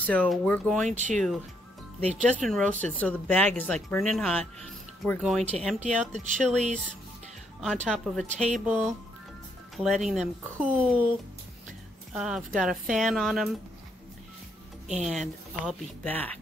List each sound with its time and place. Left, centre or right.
0.0 s speech: centre
0.8 s speech: right
1.1 s speech: centre
6.2 s speech: right
7.6 s speech: centre
8.3 s speech: right
8.5 s speech: centre
12.1 s speech: centre
14.9 s speech: centre